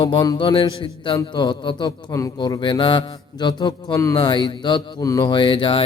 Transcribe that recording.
বন্ধনের সিদ্ধান্ত ততক্ষণ করবে না যতক্ষণ না ইদ্দত পূর্ণ হয়ে যায়।